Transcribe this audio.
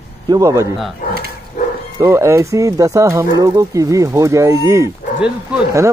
क्यों बाबा जी? हाँ। तो ऐसी दशा हम लोगों की भी हो जाएगी। बिल्कुल। है ना।